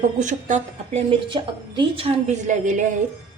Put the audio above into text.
बघू शकतात, आपल्या मिरच्या अगदी छान भिजल्या गेल्या आहेत.